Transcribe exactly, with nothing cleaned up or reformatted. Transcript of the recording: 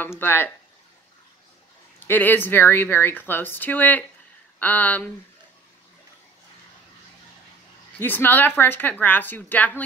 But it is very, very close to it. Um, you smell that fresh cut grass. You definitely